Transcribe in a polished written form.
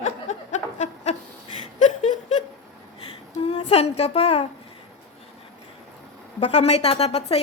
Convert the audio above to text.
Ah, saan ka pa? Baka may tatapat sa'yo.